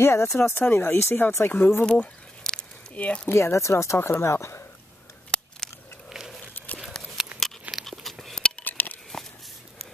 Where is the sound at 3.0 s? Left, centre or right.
Left.